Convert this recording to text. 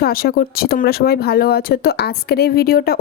আশা করছি তোমরা সবাই ভালো আছো। তো আজকের এই ভিডিওটা